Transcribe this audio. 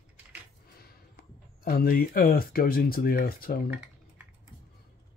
And the earth goes into the earth terminal.